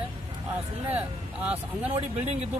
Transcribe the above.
ಸುಮ್ಮನೆ ಅಂಗನವಾಡಿ ಬಿಲ್ಡಿಂಗ್ ಇದ್ದು.